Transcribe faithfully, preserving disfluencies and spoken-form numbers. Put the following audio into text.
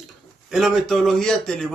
En la metodología tenemos